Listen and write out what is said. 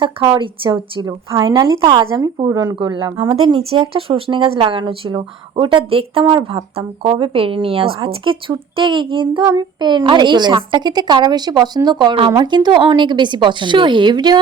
শাক খাওয়ার ইচ্ছা হচ্ছিল। ফাইনালি তা আজ আমি পূরণ করলাম। আমাদের নিচে একটা সজনে গাছ লাগানো ছিল, ওটা দেখতাম আর ভাবতাম কবে পেরে নিয়ে আসবো। আজকে ছুটতে গিয়ে কিন্তু আমি পেরে নিয়ে আর এই শাকটা খেতে কারা বেশি পছন্দ করো? আমার কিন্তু অনেক বেশি পছন্দ। সো।